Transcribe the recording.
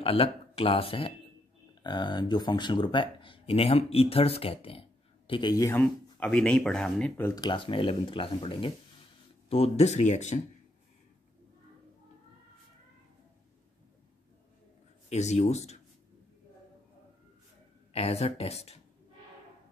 अलग क्लास है, जो फंक्शनल ग्रुप है, इन्हें हम ईथर्स कहते हैं, ठीक है। ये हम अभी नहीं पढ़ा हमने, 12th class में, 11th class में पढ़ेंगे। तो this reaction is used as a test।